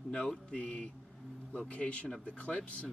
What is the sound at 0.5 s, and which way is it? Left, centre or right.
Speech, left.